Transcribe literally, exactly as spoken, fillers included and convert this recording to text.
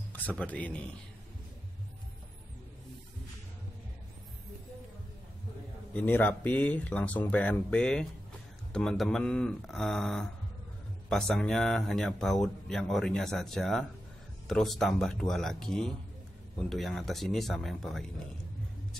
Seperti ini. Ini rapi, langsung P N P. Teman-teman eh, pasangnya hanya baut yang orinya saja, terus tambah dua lagi untuk yang atas ini sama yang bawah ini.